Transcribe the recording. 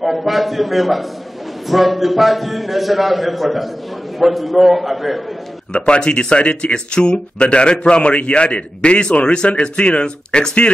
Of party members from the party national headquarters, but to no avail. The party decided to eschew the direct primary, he added, based on recent experience.